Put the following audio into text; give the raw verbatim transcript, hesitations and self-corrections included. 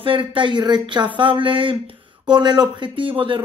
Oferta irrechazable con el objetivo de